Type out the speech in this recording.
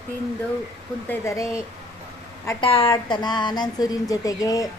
ತಿಂದು ಕುಂತಿದ್ದಾರೆ, ಆಟ ಆಡ್ತಾನ ಆನಂದ್ ಸೂರ್ಯನ ಜೊತೆಗೆ.